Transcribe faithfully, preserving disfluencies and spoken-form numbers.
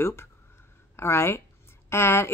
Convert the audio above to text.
All right. And